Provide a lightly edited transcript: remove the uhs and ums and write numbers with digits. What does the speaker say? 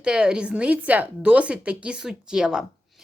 Різниця досить таки суттєва.